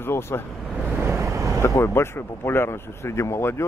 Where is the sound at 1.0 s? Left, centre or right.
Right.